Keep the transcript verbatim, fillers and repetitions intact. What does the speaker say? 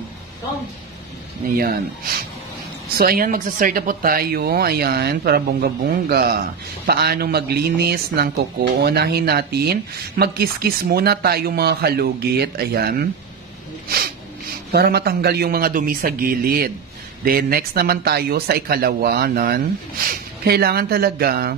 Ayan. So, ayan, magsa-start na po tayo. Ayan, para bongga-bongga. Paano maglinis ng kuko? Unahin natin, magkiskis muna tayo mga kalugit. Ayan. Para matanggal yung mga dumi sa gilid. Then, next naman tayo sa ikalawanan. Kailangan talaga.